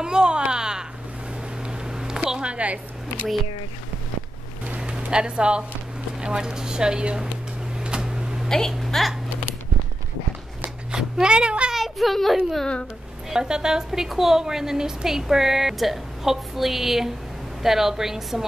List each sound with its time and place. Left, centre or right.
0.0 s a sound: centre
2.5 s a woman's voice: right
4.7 s a sound: right
6.2 s speech: centre
8.0 s a sound: centre
8.5 s speech: centre
8.7 s speech: centre
10.9 s speech: centre
11.7 s a child's voice: centre
13.3 s a woman's voice: centre